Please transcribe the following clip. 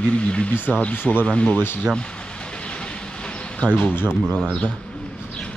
Gibi bir sağa bir sola ben dolaşacağım. Kaybolacağım buralarda.